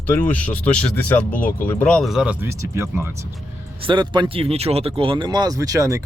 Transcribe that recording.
Повторюсь, що 160 було, коли брали, зараз 215. Серед пантів нічого такого нема. Звичайний.